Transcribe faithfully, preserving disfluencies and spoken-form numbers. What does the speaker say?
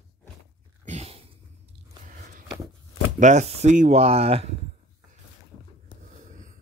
That's C Y.